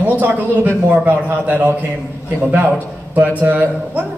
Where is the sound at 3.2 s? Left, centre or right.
Right.